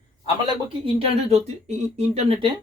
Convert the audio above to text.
আমরা লিখবো কি ইন্টারনেটে।